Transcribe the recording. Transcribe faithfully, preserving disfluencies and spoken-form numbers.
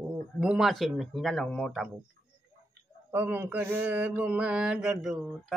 Buma se hina nang mo tabu. Omong kere buma dadu.